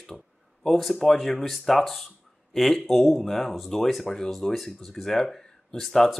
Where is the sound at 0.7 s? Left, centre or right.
Centre.